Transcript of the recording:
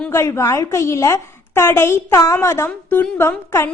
உங்கள் வாழ்க்கையில தடை, தாமதம், துன்பம்,